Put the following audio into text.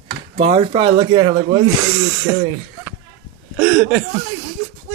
Barb's probably looking at her like, what is this idiot doing?